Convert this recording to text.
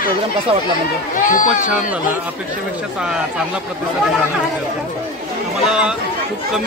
Programme कसा वाटला म्हणजे? खूपच छान झाला, अपेक्षेपेक्षा चांगला प्रतिसाद मिळाला विद्यार्थ्यांचा. आम्हाला खूप कमी.